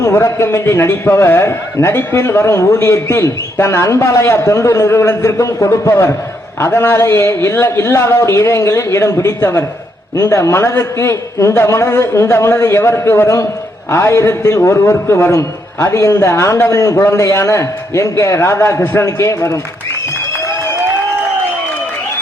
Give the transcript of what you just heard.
உறக்கமின்றி நடிப்பவர். நடிப்பில் வரும் ஊதியத்தில் தன் அன்பாலயா தொண்டு நிறுவனத்திற்கும் கொடுப்பவர். அதனாலேயே இல்லாதவர் இதயங்களில் இடம் பிடித்தவர். இந்த மனது எவருக்கு வரும்? ஆயிரத்தில் ஒருவருக்கு வரும். அது இந்த ஆண்டவனின் குழந்தையான MK ராதாகிருஷ்ணனுக்கே வரும்.